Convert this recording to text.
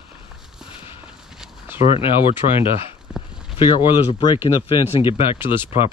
So right now we're trying to figure out where there's a break in the fence and get back to this property.